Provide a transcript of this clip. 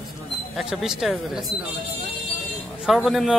120 টাকা করে। সর্বনিম্ন।